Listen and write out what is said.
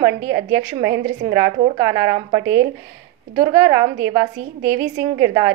मंडी अध्यक्ष महेंद्र सिंह राठौड़, कानाराम पटेल, दुर्गा राम देवासी, देवी सिंह गिरधारी।